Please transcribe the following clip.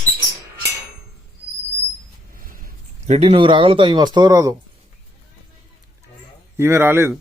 రెడ్డి నువ్వు రాగలుగుతావు, ఈమె వస్తావో రాదో. ఈమె రాలేదు.